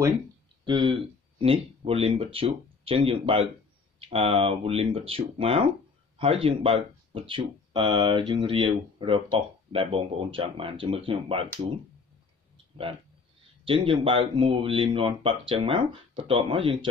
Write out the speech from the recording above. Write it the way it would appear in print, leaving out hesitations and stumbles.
វិញគឺនេះ volume វិទ្យុអញ្ចឹងយើងបើកvolume វិទ្យុមកហើយយើងបើកវិទ្យុយើងរាវរកប៉ុស្តិ៍ដែលបងប្អូនចង់បានជាមួយខ្ញុំបើកជូនបាទអញ្ចឹងយើងបើកមួ volume លាន់ប៉ឹកអញ្ចឹងមកបន្ទាប់មកយើង។